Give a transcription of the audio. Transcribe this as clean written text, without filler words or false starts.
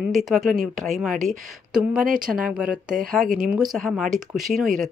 ಖಂಡಿತವಾಗ್ಲೂ ನೀವು ಟ್ರೈ ಮಾಡಿ, ತುಂಬಾ ಚೆನ್ನಾಗಿ ಬರುತ್ತೆ. ಹಾಗೆ ನಿಮಗೂ ಸಹ ಮಾಡಿದ ಖುಷಿನೂ ಇರುತ್ತೆ.